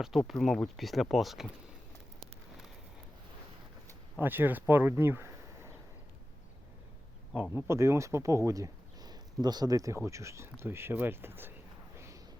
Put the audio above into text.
Картоплю, мабуть, після Пасхи. А через пару днів. О, ну подивимось по погоді. Досадити хочу той щавель та цей.